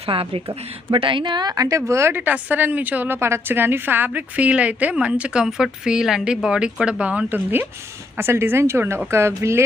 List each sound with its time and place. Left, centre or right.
0.1 s a woman's voice: right
3.2 s a woman's voice: right